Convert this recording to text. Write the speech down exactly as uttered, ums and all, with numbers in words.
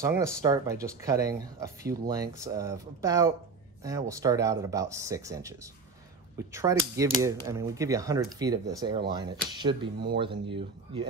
So I'm gonna start by just cutting a few lengths of about, eh, we'll start out at about six inches. We try to give you, I mean, we give you a hundred feet of this airline. It should be more than you, you